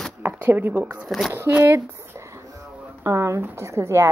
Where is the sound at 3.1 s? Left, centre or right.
Right.